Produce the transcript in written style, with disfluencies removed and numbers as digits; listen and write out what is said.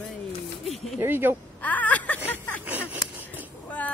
Here you go. Wow.